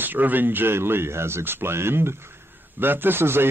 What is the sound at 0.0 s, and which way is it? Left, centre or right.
Speech, right.